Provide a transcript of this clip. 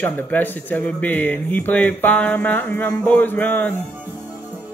I'm the best it's ever been. He played Fire Mountain Run, Boys Run.